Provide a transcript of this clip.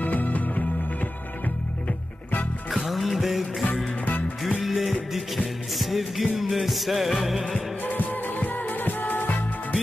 Kan ve gül, gülle diken sevgimle sen.